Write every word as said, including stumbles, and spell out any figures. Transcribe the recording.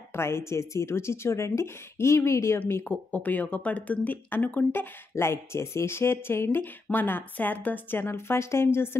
Try చేసి రుచి చూడండి. ఈ వీడియో మీకు ఉపయోగపడుతుంది అనుకుంటే లైక్ చేసి షేర్ చేయండి. మన శారదాస్ channel first time చూస్తున్న.